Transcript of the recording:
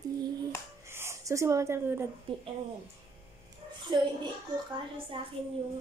So, si Mama talaga ano yan. So, hindi ko kasya sa akin yung